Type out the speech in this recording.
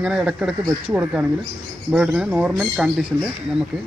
ഇങ്ങനെ ഇടയ്ക്കിടയ്ക്ക് വെച്ച് കൊടുക്കുകയാണെങ്കിൽ ബേർഡിനെ നോർമൽ കണ്ടീഷനിൽ നമുക്ക്.